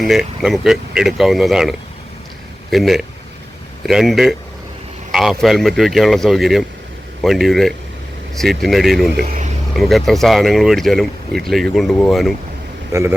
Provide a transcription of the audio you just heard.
തന്നെ നമുക്ക് എടുക്കാവുന്നതാണ്. പിന്നെ 2 ഹാഫ് ഹെൽമെറ്റ് വയ്ക്കാനുള്ള സൗകര്യം വണ്ടിയുടെ സീറ്റിനടിയിലുണ്ട്. നമുക്ക് എത്ര സാധനങ്ങൾ മേടിച്ചാലും വീട്ടിലേക്ക് കൊണ്ടുപോകാനും നല്ലതാണ്.